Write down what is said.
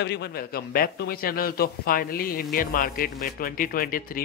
Everyone, welcome back to my channel. तो finally Indian market में 2023